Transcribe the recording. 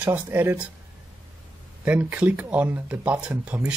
Just added. Then click on the button Permission.